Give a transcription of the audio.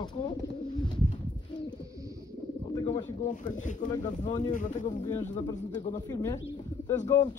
Roku. O tego właśnie gołąbka dzisiaj kolega dzwonił, dlatego mówiłem, że zaprezentuję go na filmie. To jest gołąb.